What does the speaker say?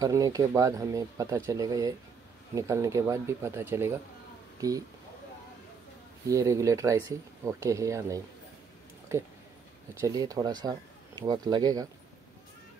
करने के बाद हमें पता चलेगा, ये निकालने के बाद भी पता चलेगा कि ये regulator IC okay है या नहीं। ओके, तो चलिए थोड़ा सा वक्त लगेगा।